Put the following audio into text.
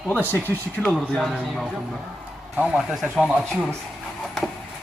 O da şekil şükül olurdu yani elinin altında. Tamam arkadaşlar, şu anda açıyoruz.